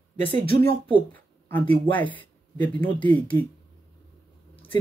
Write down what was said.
They say Junior Pope and the wife, they be not there again. Say.